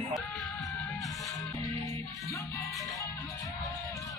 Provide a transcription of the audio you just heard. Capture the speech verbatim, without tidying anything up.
(no speech)